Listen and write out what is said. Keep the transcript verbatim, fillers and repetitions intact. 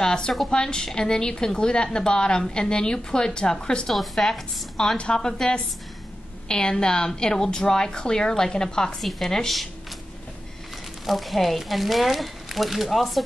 Uh, circle punch, and then you can glue that in the bottom, and then you put uh, Crystal Effects on top of this, and um, it will dry clear like an epoxy finish. Okay, and then what you're also